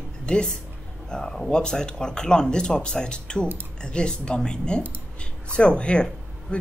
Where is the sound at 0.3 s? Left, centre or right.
Centre.